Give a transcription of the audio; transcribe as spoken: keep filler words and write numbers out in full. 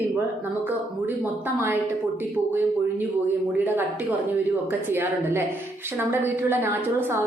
കഴിയുമ്പോൾ നമുക്ക് മുടി മൊത്തമായിട്ട് പൊട്ടിപ്പോവുകയും പൊഴിഞ്ഞു പോവുകയും മുടിയുടെ കട്ടി കുറഞ്ഞു വരികയും ഒക്കെ ചെയ്യാറുണ്ടല്ലേ? പക്ഷെ നമ്മുടെ വീട്ടിലുള്ള നാച്ചുറൽ സാധനം.